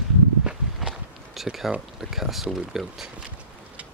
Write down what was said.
Check out the castle we built.